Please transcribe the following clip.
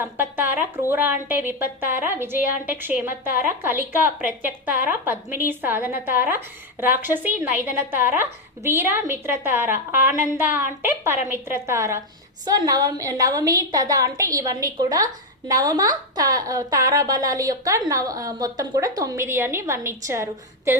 సంపత్తార, క్రూర అంటే విపత్తార, విజయ అంటే క్షేమతార, కలిక ప్రత్యక్తార, పద్మిని సాధనతార, రాక్షసి నైదనతార, వీర మిత్రతార, ఆనంద అంటే పరమిత్రతార. సో నవమి తద అంటే ఇవన్నీ కూడా నవమ తారాబలాల యొక్క మొత్తం కూడా 9 అని వర్ణించారు.